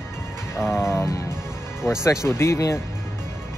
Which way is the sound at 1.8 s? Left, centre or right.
Left.